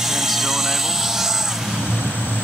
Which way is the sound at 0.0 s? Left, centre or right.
Centre.